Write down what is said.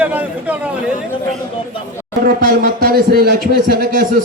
రూపాయల మొత్తాన్ని శ్రీ లక్ష్మీ చెన్నకేశవ.